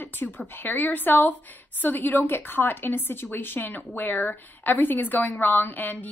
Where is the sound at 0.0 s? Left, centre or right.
Left.